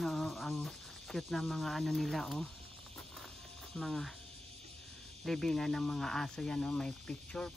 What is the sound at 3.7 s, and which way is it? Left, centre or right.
Speech, centre.